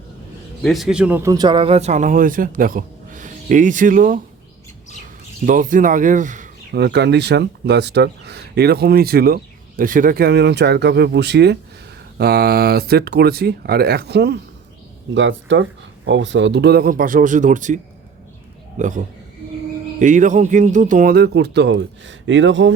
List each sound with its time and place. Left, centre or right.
0.6 s speech: centre; by 4.2 s right
5.5 s speech: right
18.8 s speech: right